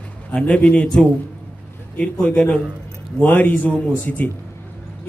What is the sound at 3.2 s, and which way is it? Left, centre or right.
A man's voice, left.